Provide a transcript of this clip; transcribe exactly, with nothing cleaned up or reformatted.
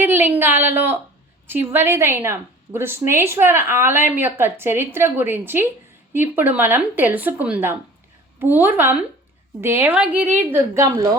జ్యోతిర్లింగాలలో చివరిదైన ఘృష్ణేశ్వర ఆలయం యొక్క చరిత్ర గురించి ఇప్పుడు మనం తెలుసుకుందాం. పూర్వం దేవగిరి దుర్గంలో.